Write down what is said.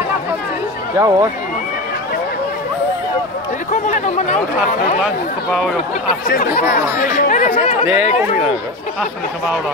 Ja hoor. Er komt alleen nog maar een auto aan, Achter langs het gebouw, joh. Achter het gebouw. Nee, ik kom hier langs. Achter het gebouw.